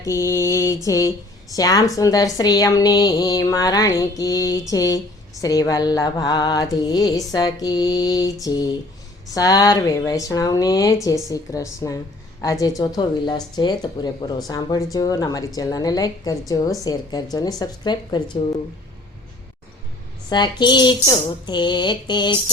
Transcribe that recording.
કી જય, શ્યામ સુંદર શ્રી યમુને મહારાણી કી જય, શ્રી વલ્લભાધીશ કી જય. સર્વે વૈષ્ણવને જય શ્રી કૃષ્ણ. આજે ચોથો વિલાસ છે, તો પૂરેપૂરો સાંભળજો અને અમારી ચેનલને લાઈક કરજો, શેર કરજો અને સબસ્ક્રાઈબ કરજો. સખી, ચોથે તે.